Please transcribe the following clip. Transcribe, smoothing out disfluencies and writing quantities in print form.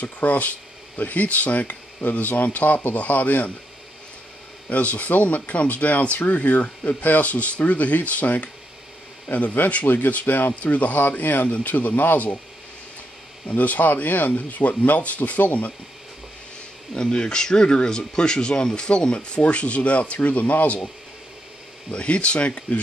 Across the heat sink that is on top of the hot end. As the filament comes down through here, it passes through the heat sink and eventually gets down through the hot end into the nozzle. And this hot end is what melts the filament. And the extruder, as it pushes on the filament, forces it out through the nozzle. The heat sink is